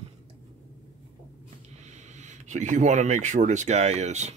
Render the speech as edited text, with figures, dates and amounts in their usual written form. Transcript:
So you want to make sure this guy is